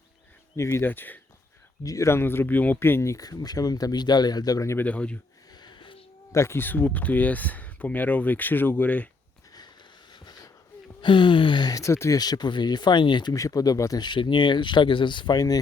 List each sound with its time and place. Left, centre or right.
0.5 s speech: left
0.9 s speech: left
1.8 s speech: left
2.0 s speech: left
3.2 s speech: left
4.8 s speech: centre
5.5 s sniff: left
6.3 s speech: left
10.1 s a sound: left
11.2 s speech: left
11.8 s speech: left
12.1 s speech: left
13.3 s speech: left
14.0 s speech: left